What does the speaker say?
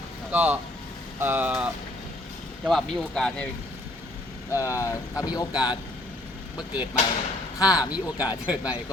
ก็ จะว่ามีโอกาสใน ถ้ามีโอกาส มาเกิดใหม่ ถ้ามีโอกาสเกิดใหม่ก็